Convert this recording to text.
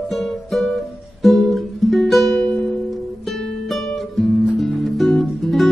(no speech)